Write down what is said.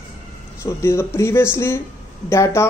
So this is the previously data.